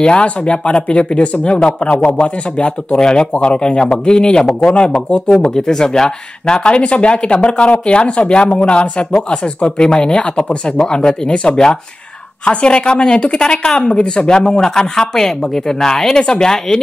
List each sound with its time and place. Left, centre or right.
0.0 s speech: left
2.5 s speech: centre